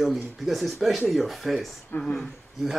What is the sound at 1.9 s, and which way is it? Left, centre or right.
Speech, left.